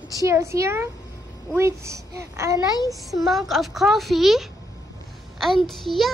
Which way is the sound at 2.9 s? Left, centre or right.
Centre.